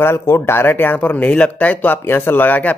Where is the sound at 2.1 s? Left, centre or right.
Left.